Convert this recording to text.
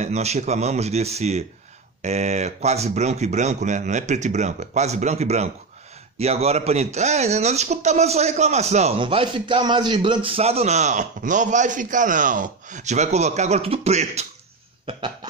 Nós reclamamos desse quase branco e branco, né? Não é preto e branco, é quase branco e branco. E agora, Panini, nós escutamos a sua reclamação, não vai ficar mais esbranquiçado não, não vai ficar não. A gente vai colocar agora tudo preto.